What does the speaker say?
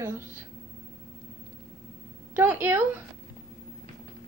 Don't you?